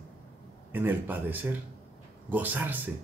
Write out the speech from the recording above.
en el padecer, gozarse.